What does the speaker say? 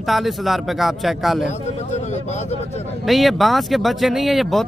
45,000 रुपए का आप चेक कर लें। नहीं, ये बांस के बच्चे नहीं है, ये बहुत।